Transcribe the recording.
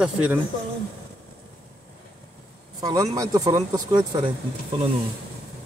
Feira, né? Falando, mas tô falando outras coisas diferentes. Não tô falando.